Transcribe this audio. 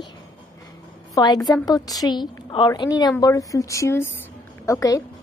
For example 3 or any number if you choose. Okay.